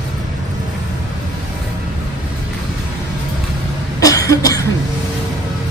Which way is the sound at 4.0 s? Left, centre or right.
Centre.